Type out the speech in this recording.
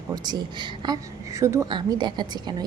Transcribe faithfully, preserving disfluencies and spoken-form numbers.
করছি। আর শুধু আমি দেখাচ্ছি কেন?